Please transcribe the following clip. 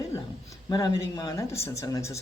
Yun lang. Marami ring mga netizens ang nagsasabi.